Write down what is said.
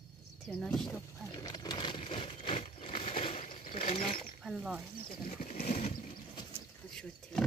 Thì nó chỉ được phân. Chỉ có nó cũng phân lòi, chỉ có nó. Thì.